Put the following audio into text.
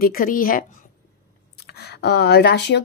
दिख रही है। राशियों।